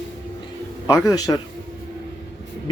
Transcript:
Arkadaşlar.